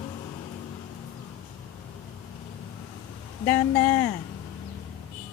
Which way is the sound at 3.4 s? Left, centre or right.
Centre.